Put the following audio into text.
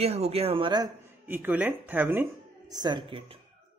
ये हो गया हमारा equivalent Thevenin circuit.